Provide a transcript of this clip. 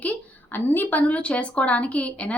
అన్ని పనులు చేసుకోవడానికి.